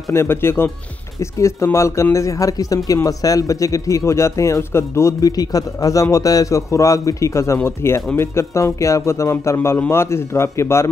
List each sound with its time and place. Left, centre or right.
0.1 s speech: left
5.2 s a man's voice: left